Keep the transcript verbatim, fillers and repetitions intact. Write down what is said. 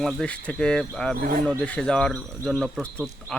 বাংলাদেশ থেকে বিভিন্ন দেশে যাওয়ার জন্য প্রস্তুত।